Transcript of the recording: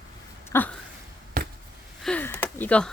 이거.